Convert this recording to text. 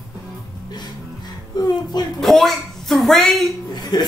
0.3?